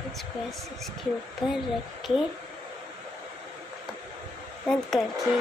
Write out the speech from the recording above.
इसको ऐसे इसके ऊपर रख के बंद करके।